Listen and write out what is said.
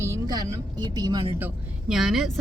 Main കാരണം ഈ ടീമാണ് കേട്ടോ. ഞാൻ.